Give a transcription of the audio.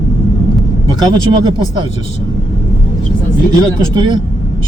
Bo kawę ci mogę postawić jeszcze. Ile kosztuje?